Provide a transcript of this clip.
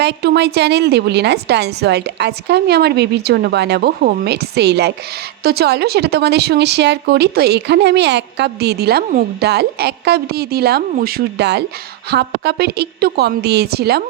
Back to my channel Debolina's dance world. আজকে আমি আমার বেবির জন্য বানাবো হোমমেড সেরেলাক। তো চলো সেটা তোমাদের সঙ্গে শেয়ার করি। তো এখানে আমি 1 কাপ দিয়ে দিলাম মুগ ডাল, 1 কাপ দিয়ে দিলাম মুসুর ডাল, হাফ কাপের একটু কম দিয়েছিলাম।